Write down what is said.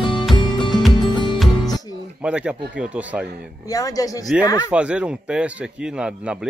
Mas daqui a pouquinho eu tô saindo. E aonde a gente tá? Viemos fazer um teste aqui na.